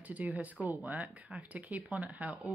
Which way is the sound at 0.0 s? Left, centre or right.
Right.